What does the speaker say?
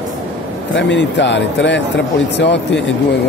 Tre militari, tre poliziotti e due.